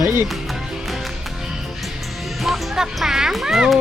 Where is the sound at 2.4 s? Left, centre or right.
Centre.